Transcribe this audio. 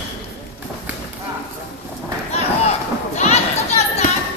Tak, cały czas tak.